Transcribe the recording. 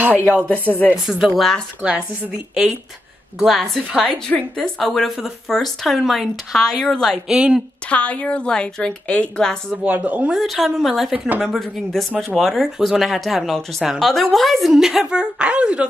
All right, y'all, this is it. This is the last glass. This is the 8th glass. If I drink this, I would have for the first time in my entire life, drink 8 glasses of water. The only other time in my life I can remember drinking this much water was when I had to have an ultrasound. Otherwise, never. I honestly don't